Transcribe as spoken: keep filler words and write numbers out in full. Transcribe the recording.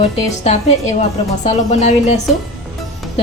Test આપે એવો આપણે મસાલો બનાવી લેશું. તો.